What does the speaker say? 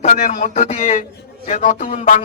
মধ্য দিয়ে যে নতুন।